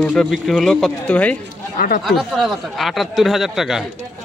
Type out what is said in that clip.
গরুটা বিক্রি হলো কত ভাই? 78,000 টাকা।